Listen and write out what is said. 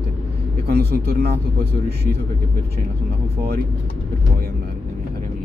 E quando sono tornato poi sono riuscito, perché per cena sono andato fuori, per poi andare dai miei cari amici.